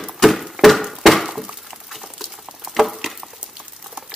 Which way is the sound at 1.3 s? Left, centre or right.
Centre.